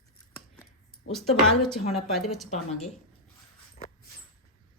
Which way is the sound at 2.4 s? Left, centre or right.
Left.